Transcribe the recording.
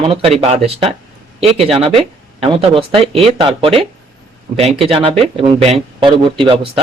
আমানতকারী বা আদেশটা এ কে জানাবে। এমতাবস্থায় এ তারপরে ব্যাংকে জানাবে এবং ব্যাংক পরবর্তী ব্যবস্থা।